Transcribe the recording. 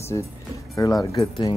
Heard a lot of good things.